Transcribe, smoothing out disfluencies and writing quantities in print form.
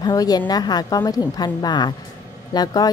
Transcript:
3,000 เยนนะคะ ก็ไม่ถึง1,000 บาท แล้วก็